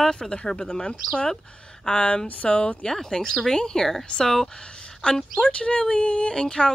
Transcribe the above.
For the Herb of the Month Club. So yeah, thanks for being here. So unfortunately in